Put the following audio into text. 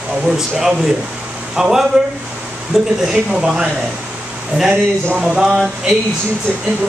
Are worse, they're uglier. However, look at the hikmah behind that. And that is Ramadan aids you to implement.